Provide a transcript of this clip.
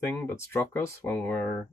thing that struck us when we were